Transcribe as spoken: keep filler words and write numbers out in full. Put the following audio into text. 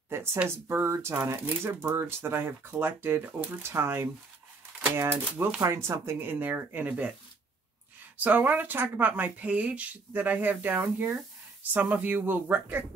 that says birds on it. And these are birds that I have collected over time, and we'll find something in there in a bit. So I want to talk about my page that I have down here. Some of you will rec-